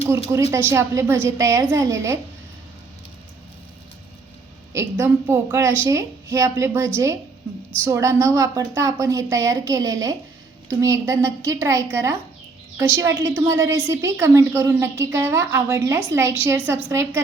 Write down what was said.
कुरकुरीत असे आपले भजे तयार झालेले आहेत. एकदम पोकळ असे हे आपले भजे सोडा न वापरता आपण हे तयार केलेले. तुम्ही एकदा नक्की ट्राय करा. कशी वाटली तुम्हाला रेसिपी कमेंट करून नक्की कळवा. आवडल्यास like, share, subscribe करा.